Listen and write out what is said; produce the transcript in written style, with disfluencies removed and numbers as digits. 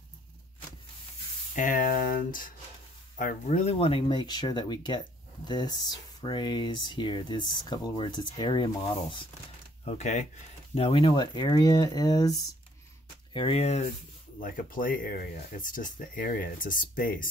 And I really want to make sure that we get this phrase here, this couple of words, it's area models. Okay, now we know what area is. Area, like a play area. It's just the area, it's a space.